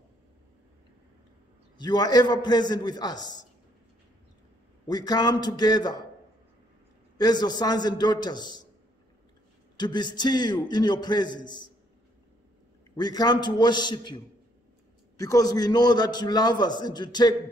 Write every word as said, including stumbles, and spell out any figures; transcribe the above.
You are ever present with us. We come together as your sons and daughters to be still in your presence. We come to worship you because we know that you love us and you take.